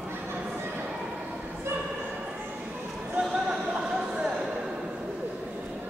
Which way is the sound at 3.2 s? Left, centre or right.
Centre.